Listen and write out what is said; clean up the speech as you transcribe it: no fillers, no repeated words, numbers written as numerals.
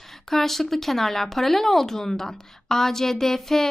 Karşılıklı kenarlar paralel olduğundan ACDF